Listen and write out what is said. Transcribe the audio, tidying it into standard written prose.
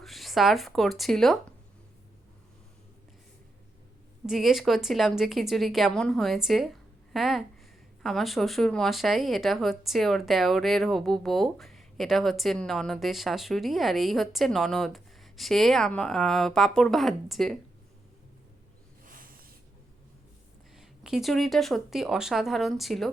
Serve করছিল। জিজ্ঞেস করছিলাম যে খিচুড়ি কেমন হয়েছে। হ্যাঁ, আমার শ্বশুর মশাই, এটা হচ্ছে ওর দেওরের হবু বউ, এটা হচ্ছে ননদের শাশুড়ি, আর এই হচ্ছে ননদ, সে পাঁপড় ভাজছে। খিচুড়িটা সত্যি অসাধারণ ছিল।